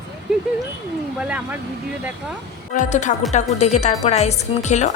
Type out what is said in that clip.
বলে আমার ভিডিও দেখো। ওরা তো ঠাকুর টাকুর দেখে তারপর আইসক্রিম খেলো।